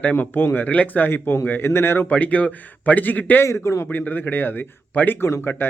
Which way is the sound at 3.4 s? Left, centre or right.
Left.